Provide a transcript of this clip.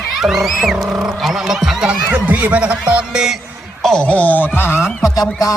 เอาละรถถังกำลังเคลื่อนที่ไปนะครับตอนนี้ โอ้โห ทหารประจำการ